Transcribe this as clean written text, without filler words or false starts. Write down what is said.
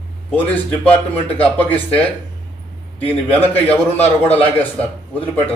Police డిపార్ట్మెంట్కి అప్పగిస్తే దీని వెనక ఎవరున్నారో కూడా లాగేస్తారు, వదిలిపెట్టరు.